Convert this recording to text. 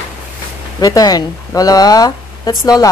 Return. Lola. That's Lola.